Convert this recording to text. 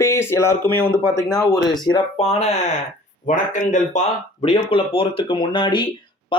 எல்லாருக்குமே வந்து பார்த்தீங்கன்னா ஒரு சிறப்பான வணக்கங்கள்ப்பா. வீடியோக்குள்ள போறதுக்கு முன்னாடி.